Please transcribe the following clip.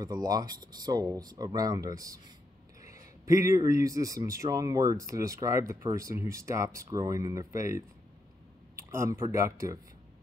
For the lost souls around us. Peter uses some strong words to describe the person who stops growing in their faith. Unproductive.